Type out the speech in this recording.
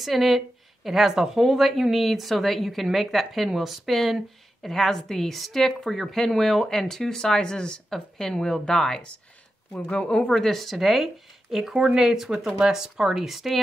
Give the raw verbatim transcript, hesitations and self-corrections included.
In it. It has the hole that you need so that you can make that pinwheel spin. It has the stick for your pinwheel and two sizes of pinwheel dies. We'll go over this today. It coordinates with the Less Party stamp.